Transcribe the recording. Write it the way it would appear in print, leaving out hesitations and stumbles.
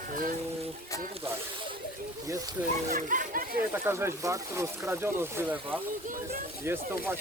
No to tak. Istnieje taka rzeźba, którą skradziono z Dylewa. Jest to właśnie.